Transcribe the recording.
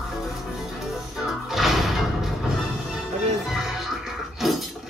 Maybe.